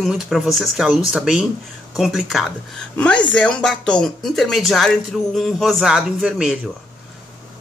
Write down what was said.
Muito pra vocês que a luz tá bem complicada. Mas é um batom intermediário entre um rosado e um vermelho, ó.